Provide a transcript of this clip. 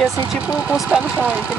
Assim, tipo, com os pés no chão aí.